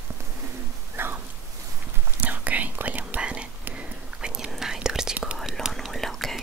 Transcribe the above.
No? Ok, quello è un bene. Quindi non hai torcicollo, nulla, ok?